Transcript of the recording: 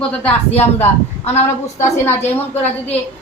আছি আমরা, মানে আমরা বুঝতেছি না যে এমন করে যদি।